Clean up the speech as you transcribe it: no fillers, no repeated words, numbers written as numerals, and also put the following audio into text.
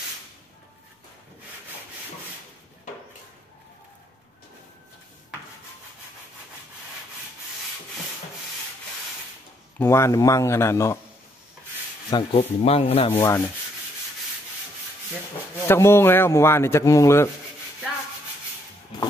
เมื่อวานนี่มั่งขนาดเนาะ ช่างกบนี่มั่งขนาดเมื่อวานนี่ จักโมงแล้วเมื่อวานนี่ จักโมงเลิก จัก